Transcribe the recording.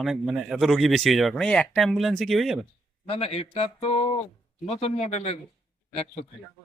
অনেক মানে এত রোগী বেশি হয়ে যাবে, মানে এই একটা অ্যাম্বুলেন্সে কি হয়ে যাবে? না না, এটা তো নতুন মডেলের 103।